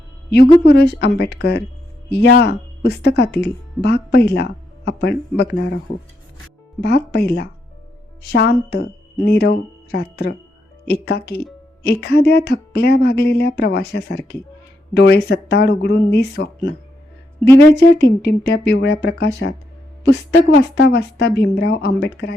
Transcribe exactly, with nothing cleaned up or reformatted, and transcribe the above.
युगपुरुष आंबेडकर या पुस्तकातील भाग पहिला आपण बघणार आहोत. भाग पहिला. शांत नीरव रात्र, एकाकी, एखाद्या थकल्या भागलेल्या प्रवाशासारखी, डोळे सत्ताड उघडून निस्वप्न. दिव्याच्या टिमटिमट्या पिवळ्या प्रकाशात पुस्तक वाचता वाचता भीमराव आंबेडकरांची.